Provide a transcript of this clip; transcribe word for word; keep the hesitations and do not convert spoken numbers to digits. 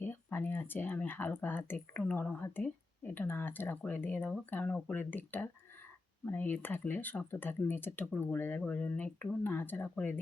পানি আছে, আমি হালকা হাতে একটু নরম হাতে এটা নাড়াচাড়া করে দিয়ে দেবো, কারণ ওপরের দিকটা মানে ইয়ে থাকলে, শক্ত থাকলে নিচেরটা পুরো গলে যাবে, ওই জন্য একটু নাড়াচাড়া করে।